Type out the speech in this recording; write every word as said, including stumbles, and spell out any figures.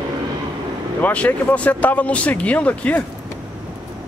Eu achei que você tava nos seguindo aqui.